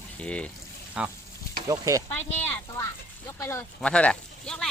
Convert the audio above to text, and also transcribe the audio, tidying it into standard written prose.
ဢူဝ်ႇၶေႇ ဢဝ် ယုၵ်ႉเท ไปเทอ่ะ ตัว ยกไปเลย မႃးเท่าไหร่ ยกแหละ